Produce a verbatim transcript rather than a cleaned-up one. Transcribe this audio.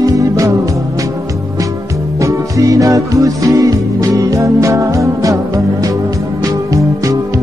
Balwa Sina kusi.